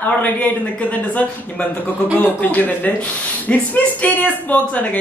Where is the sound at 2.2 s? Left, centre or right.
Left.